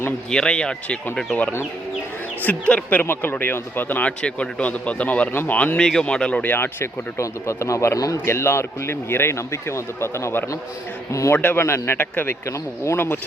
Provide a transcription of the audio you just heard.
இறை ஆட்சியை கொண்டுட்டு வரணும். சித்தர் பெருமக்களுடைய வந்து பார்த்தோன்னா ஆட்சியை கொண்டுட்டு வந்து பார்த்தோன்னா வரணும். ஆன்மீக மாடலுடைய ஆட்சியை கொண்டுட்டு வந்து பார்த்தோன்னா வரணும். எல்லாருக்குள்ளேயும் இறை நம்பிக்கை வந்து பார்த்தோன்னா வரணும். மொடவனை நடக்க வைக்கணும். ஊனமுற்ற.